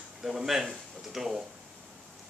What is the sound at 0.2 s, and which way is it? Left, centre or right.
Speech, centre.